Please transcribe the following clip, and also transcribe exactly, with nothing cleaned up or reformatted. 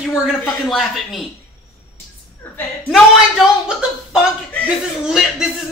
You weren't gonna fucking laugh at me. Deserve it. No, I don't! What the fuck? This is lit. This is.